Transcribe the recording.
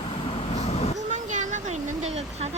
궁금한 게 하나가 있는데 왜 바다